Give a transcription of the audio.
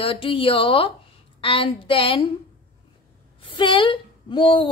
Here to here, and then fill more.